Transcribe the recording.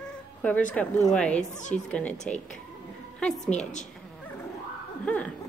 Whoever's got blue eyes, she's gonna take. Hi, Smidge. Huh.